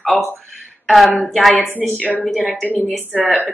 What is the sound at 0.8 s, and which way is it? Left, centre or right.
Speech, centre.